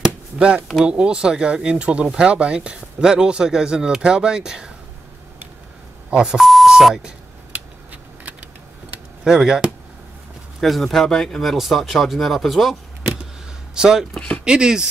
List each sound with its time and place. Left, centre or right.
0.4 s speech: right
6.0 s beep: centre
6.4 s speech: centre
7.5 s a sound: right
9.2 s speech: centre
10.6 s speech: centre
13.7 s speech: centre